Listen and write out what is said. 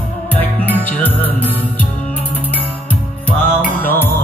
Cách chờ nghìn trùng pháo đỏ.